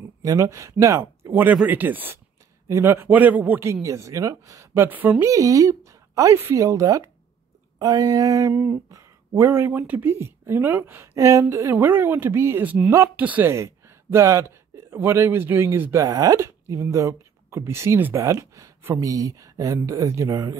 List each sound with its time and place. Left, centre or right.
0.2 s speech: right
1.7 s speech: right
3.8 s speech: right
4.7 s speech: right
5.2 s a woman's voice: right
7.8 s speech: right
8.9 s a sound: right
9.7 s speech: right
11.1 s speech: right; by 13.5 s centre
13.5 s speech: right